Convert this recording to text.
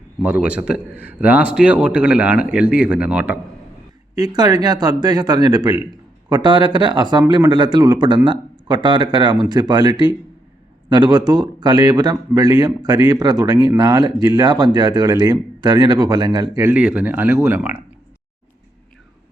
മറുവശത്ത് രാഷ്ട്രീയ വോട്ടുകളിലാണ് എൽഡിഎഫിന്റെ നോട്ടം. ഇക്കഴിഞ്ഞ തദ്ദേശ തെരഞ്ഞെടുപ്പിൽ കൊട്ടാരക്കര അസംബ്ലി മണ്ഡലത്തിൽ ഉൾപ്പെടുന്ന കൊട്ടാരക്കര മുനിസിപ്പാലിറ്റി, നെടുവത്തൂർ, കലയപുരം, വെളിയം, കരീപ്ര തുടങ്ങി 4 ജില്ലാ പഞ്ചായത്തുകളിലെയും തെരഞ്ഞെടുപ്പ് ഫലങ്ങൾ എൽഡിഎഫിന് അനുകൂലമാണ്.